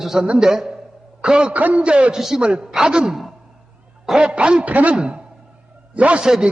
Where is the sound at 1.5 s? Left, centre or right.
Right.